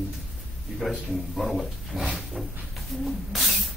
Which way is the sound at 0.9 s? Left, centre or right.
Centre.